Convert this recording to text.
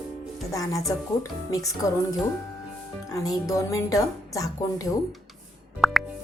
तर दाण्याचं कूट मिक्स करून घेऊ आणि 1-2 मिनटं झाकून ठेवू.